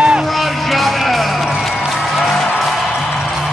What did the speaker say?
Rajada.